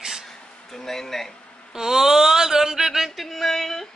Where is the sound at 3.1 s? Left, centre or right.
Centre.